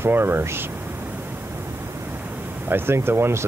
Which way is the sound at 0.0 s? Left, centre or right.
Right.